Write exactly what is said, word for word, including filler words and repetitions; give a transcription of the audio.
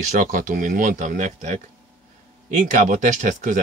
Is rakhatunk, mint mondtam nektek. Inkább a testhez közel.